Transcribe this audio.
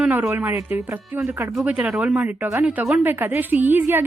ನಾವು ರೋಲ್ ಮಾಡಿರ್ತೀವಿ. ಪ್ರತಿಯೊಂದು ಕಡುಬುಗೂ ಈ ಥರ ರೋಲ್ ಮಾಡಿಟ್ಟಾಗ ನೀವು ತಗೊಳ್ಬೇಕಾದ್ರೆ ಎಷ್ಟು ಈಸಿಯಾಗಿ.